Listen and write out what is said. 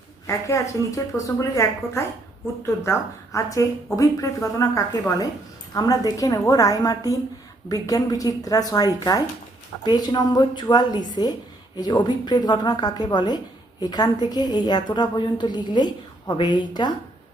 একে আছে নিচের প্রশ্নগুলির এক কথায় উত্তর দাও। আছে অভিপ্রেত ঘটনা কাকে বলে? আমরা দেখে নেব রায়মার্টিন বিজ্ঞান বিচিত্রা সহায়িকায় পেজ নম্বর 44-এ এই যে অভিপ্রেত ঘটনা কাকে বলে, এখান থেকে এই এতটা পর্যন্ত লিখলেই হবে এইটা।